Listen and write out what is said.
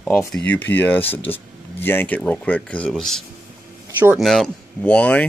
Off the UPS and just yank it real quick because it was shorting out. Why?